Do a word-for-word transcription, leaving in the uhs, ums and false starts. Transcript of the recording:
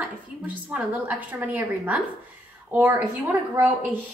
If you just want a little extra money every month, or if you wanna grow a